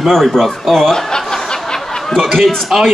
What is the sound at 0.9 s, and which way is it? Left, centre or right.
Chuckle, centre.